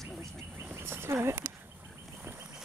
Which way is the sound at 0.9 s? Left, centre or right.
Right.